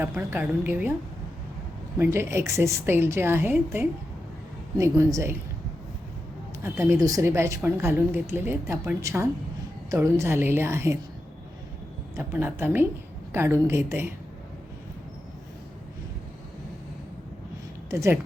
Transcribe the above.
आपण काढून घेऊया, म्हणजे एक्सेस तेल जे आहे ते निघून जाईल. आता मी दुसरी बॅच पण घालून घेतलेली आहे, त्या पण छान तळून झालेल्या आहेत. त्या पण आता मी काढून घेते. तर.